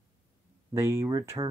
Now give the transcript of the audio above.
They return.